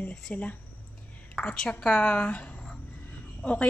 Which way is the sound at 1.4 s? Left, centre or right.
Centre.